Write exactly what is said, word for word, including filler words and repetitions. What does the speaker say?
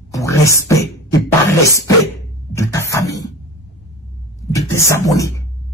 Pour respect et par respect de ta famille, de tes abonnés.